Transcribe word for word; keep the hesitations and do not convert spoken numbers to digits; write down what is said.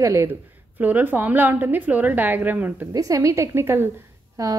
లేదు. Floral formula ఉంటుంది, floral diagram ఉంటుంది. Semi technical.